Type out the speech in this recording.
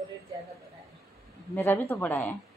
मेरा भी तो बड़ा है।